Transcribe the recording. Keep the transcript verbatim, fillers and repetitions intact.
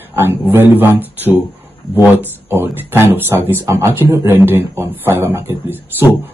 and relevant to what or the kind of service I'm actually rendering on Fiverr Marketplace. So.